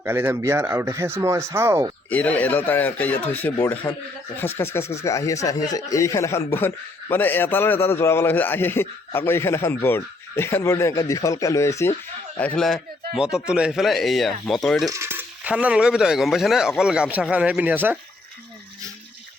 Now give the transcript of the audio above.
কালি যাম বিয়াত আৰু দেখাইছোঁ মই, চাওক। এইডাল এডাল তাৰে একে ইয়াত হৈছে বৰ্ড এখন, খাচ খাচ খাচ খাচ আহি আছে, আহি আছে। এইখন এখন বৰ্ড, মানে এটালৈ এটালৈ জোৰাব লগা হৈছে। আহি আহি আকৌ এইখন এখন বৰ্ড, এইখন বৰ্ড এনেকৈ দীঘলকৈ লৈ আহিছে। আহি পেলাই মটৰটো লৈ আহি পেলাই এইয়া মটৰেদি ঠাণ্ডা নলগাবি তই, গম পাইছানে? অকল গামোচাখনহে পিন্ধি আছা।